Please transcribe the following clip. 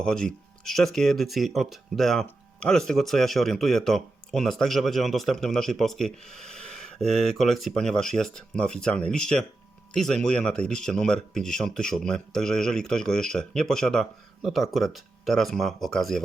Pochodzi z czeskiej edycji od DEA, ale z tego, co ja się orientuję, to u nas także będzie on dostępny w naszej polskiej kolekcji, ponieważ jest na oficjalnej liście i zajmuje na tej liście numer 57. Także jeżeli ktoś go jeszcze nie posiada, no to akurat teraz ma okazję.